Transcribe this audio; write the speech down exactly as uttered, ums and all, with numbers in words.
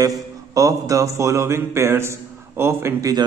F of the following pairs of integers.